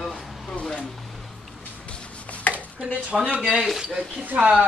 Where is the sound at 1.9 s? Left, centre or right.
Left.